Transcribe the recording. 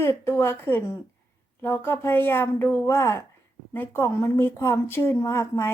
ดตัวขึ้น เราก็พยายามดูว่าในกล่องมันมีความชื้นมากไหม